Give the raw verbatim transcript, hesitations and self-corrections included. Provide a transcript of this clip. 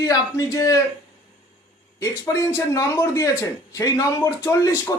আপনি যে এক্সপেরিয়েন্সের নম্বর দিয়েছেন, সেই নম্বর চল্লিশ।